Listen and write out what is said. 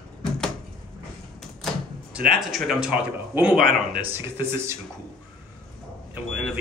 So that's a trick I'm talking about. One more bite on this because this is too cool. And we'll end the video.